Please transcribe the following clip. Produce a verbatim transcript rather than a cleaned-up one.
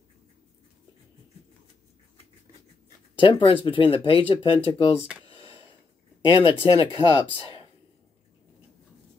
Temperance between the Page of Pentacles and the Ten of Cups.